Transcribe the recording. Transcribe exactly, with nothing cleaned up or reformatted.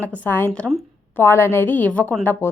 మనకు సాయంత్రం పాలు అనేది ఇవ్వకుండా పోతుంది.